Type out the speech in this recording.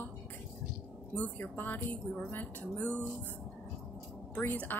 Move your body, we were meant to move. Breathe.